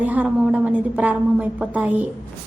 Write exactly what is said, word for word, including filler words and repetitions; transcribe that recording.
పరిహారం అవ్వడం అనేది ప్రారంభమైపోతాయి.